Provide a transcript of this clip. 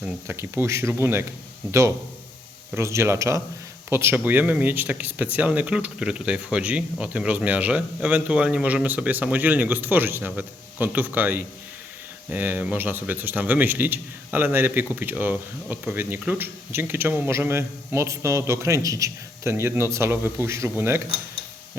Ten taki półśrubunek do rozdzielacza, potrzebujemy mieć taki specjalny klucz, który tutaj wchodzi o tym rozmiarze. Ewentualnie możemy sobie samodzielnie go stworzyć nawet. Kątówka i można sobie coś tam wymyślić, ale najlepiej kupić odpowiedni klucz, dzięki czemu możemy mocno dokręcić ten jednocalowy półśrubunek.